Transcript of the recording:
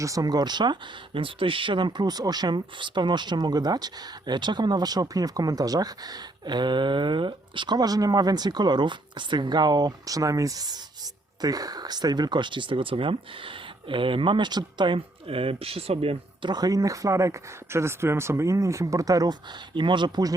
Że są gorsze, więc tutaj 7 plus 8 z pewnością mogę dać. Czekam na wasze opinie w komentarzach. Szkoda, że nie ma więcej kolorów z tych Gao, przynajmniej z tej wielkości, z tego co wiem. Mam jeszcze tutaj przy sobie trochę innych flarek, przetestuję sobie innych importerów i może później.